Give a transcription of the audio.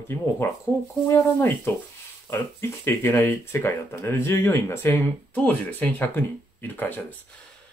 時も、ほら、こうやらないと、生きていけない世界だったんでね、従業員が当時で1100人いる会社です。